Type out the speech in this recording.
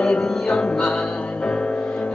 The young man.